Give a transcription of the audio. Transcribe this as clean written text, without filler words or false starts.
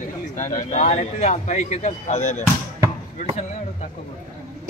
అదేలే. తక్కువ.